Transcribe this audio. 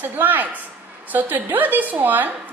Lines. So to do this one,